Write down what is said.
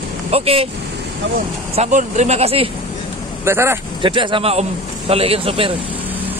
Oke. Sampun, terima kasih. Mbak Sarah, dadah sama Om Solikin sopir.